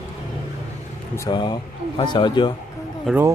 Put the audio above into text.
Không sợ, hết sợ chưa? Rốt.